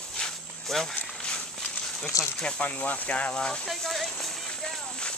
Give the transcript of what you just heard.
Well, looks like we can't find the last guy alive. I'll take our ATV down.